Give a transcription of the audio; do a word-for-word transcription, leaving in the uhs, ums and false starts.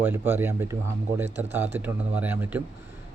വലിപ്പം അറിയാൻ പറ്റും, ഹാംഗോൾ എത്ര താത്തിട്ടുണ്ടെന്ന് പറയാൻ പറ്റും.